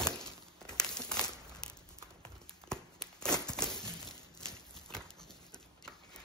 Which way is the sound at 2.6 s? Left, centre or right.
Centre.